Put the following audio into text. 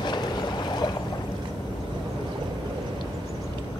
(no speech)